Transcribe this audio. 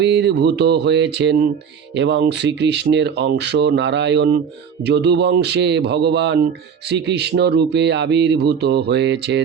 আবির্ভূত হয়েছেন এবং শ্রীকৃষ্ণের অংশ নারায়ণ যদুবংশে ভগবান শ্রীকৃষ্ণ রূপে আবির্ভূত হয়েছেন।